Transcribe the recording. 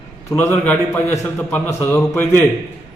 तुला जर गाडी पाहिजे असेल तर 50,000 रुपये दे.